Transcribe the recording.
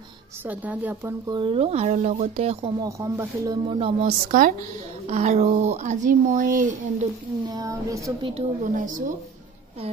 শ্ৰদ্ধা জ্ঞাপন কৰিলোঁ আৰু লগতে সমূহ অসমবাসীলৈ মোৰ নমস্কাৰ। আৰু আজি মই ৰেচিপিটো বনাইছোঁ।